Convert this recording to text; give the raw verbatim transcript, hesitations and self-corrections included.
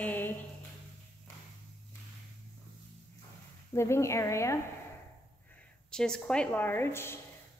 A living area, which is quite large.